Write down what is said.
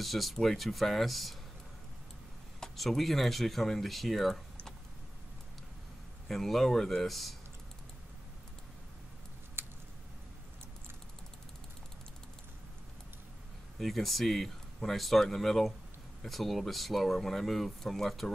It's just way too fast. So we can actually come into here and lower this. You can see when I start in the middle, it's a little bit slower. When I move from left to